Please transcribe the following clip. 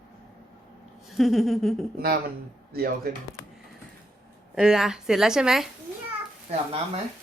หน้ามันเรียวขึ้น เอออะเสร็จแล้วใช่ไหม ไปอาบน้ำไหม